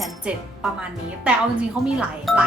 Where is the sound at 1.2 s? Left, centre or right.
Centre.